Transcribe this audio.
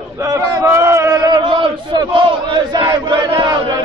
The Furlough Road supporters and we're loud.